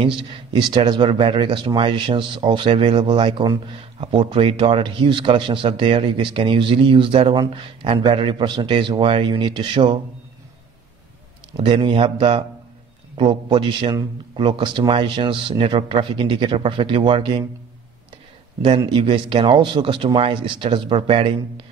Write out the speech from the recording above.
Status bar battery customizations also available, icon, portrait, dotted, huge collections are there. You guys can easily use that one. And battery percentage where you need to show. Then we have the clock position, clock customizations, network traffic indicator perfectly working. Then you guys can also customize status bar padding.